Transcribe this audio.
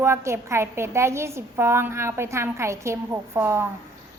บัวเก็บไข่เป็ดได้ 20 ฟอง เอาไปทำไข่เค็ม 6 ฟอง